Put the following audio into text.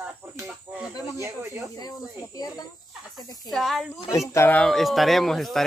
Nos vemos en el próximo video, no se lo pierdan. Así de que Estaremos.